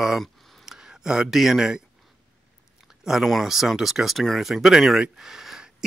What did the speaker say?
DNA. I don't want to sound disgusting or anything, but at any rate,